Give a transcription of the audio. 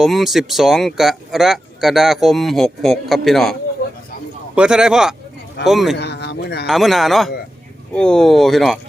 ผม 12 กรกฎาคม 66 ครับพี่น้อง เปิดเท่าไหร่พ่อ ผมนี่ 55,000 55,000 เนาะ โอ้ พี่น้อง